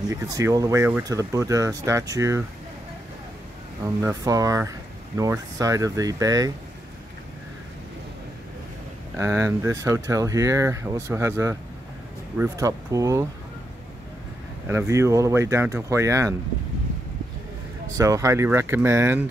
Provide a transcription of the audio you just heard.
You can see all the way over to the Buddha statue on the far north side of the bay. And this hotel here also has a rooftop pool and a view all the way down to Hoi An. So highly recommend.